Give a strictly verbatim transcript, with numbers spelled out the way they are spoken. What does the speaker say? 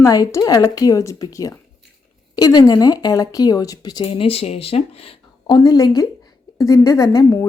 നന്നായിട്ട് ഇളക്കി യോജിപ്പിക്കുക. ഇതിങ്ങനെ ഇളക്കി യോജിപ്പിച്ചതിന് ശേഷം ഒന്നില്ലെങ്കിൽ ഇതിന്റെ തന്നെ മൂടി.